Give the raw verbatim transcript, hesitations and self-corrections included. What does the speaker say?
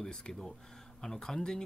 ですけど、あの完全に。